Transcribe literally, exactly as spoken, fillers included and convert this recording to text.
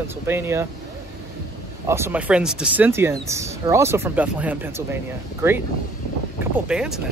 Pennsylvania. Also, my friends Dissentients are also from Bethlehem, Pennsylvania. Great couple bands in that.